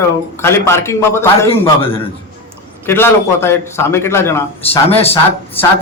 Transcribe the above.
ખાલી પાર્કિંગ બાબતે? પાર્કિંગ બાબતનું જ. કેટલા લોકો હતા એ સામે, કેટલા જણા? સામે સાત સાત.